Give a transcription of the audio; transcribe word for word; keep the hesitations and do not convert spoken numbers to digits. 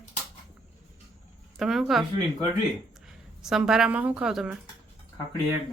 તમે શું ખાવ? ખીચડી ને કઢી. સંભારામાં શું ખાવ તમે? ખાખડી એક.